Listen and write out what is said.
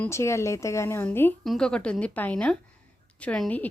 మంచిగా లేతగానే ఉంది. ఇంకొకటి ఉంది పైన చూడండి.